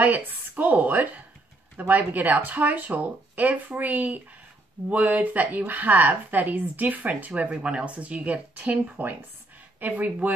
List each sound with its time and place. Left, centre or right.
0.2 s a woman's voice: right